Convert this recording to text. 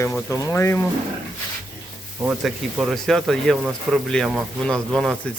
То маємо. Ось такі поросята. Є у нас проблема. У нас 12.